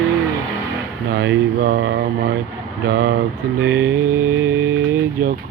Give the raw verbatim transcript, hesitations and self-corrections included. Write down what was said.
নাইবা আমায় ডাকলে যখন।